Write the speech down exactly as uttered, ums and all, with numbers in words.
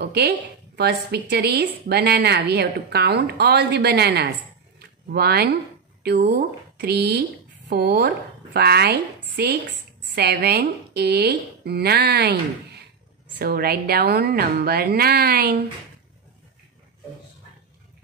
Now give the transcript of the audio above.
Okay, first picture is banana. We have to count all the bananas. One, two, three, four, five, six, seven, eight, nine. So write down number nine.